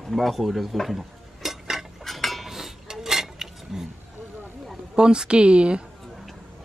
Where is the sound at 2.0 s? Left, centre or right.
Centre.